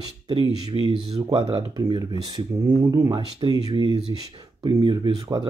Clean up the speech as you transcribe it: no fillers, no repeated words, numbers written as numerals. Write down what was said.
3 vezes o quadrado do primeiro vezes o segundo, mais 3 vezes o primeiro vezes o quadrado.